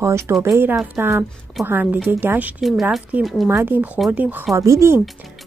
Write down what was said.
دبی رفتم، با همدیگه گشتیم، رفتیم، اومدیم، خوردیم، خوابیدیم.